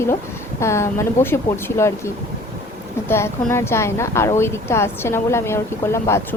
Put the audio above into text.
মানে বসে পড়ছিল আর কি। তো এখন আর যায় না। আর ওই দিকটা আসছে না বলে আমি আবার কী করলাম, বাথরুম।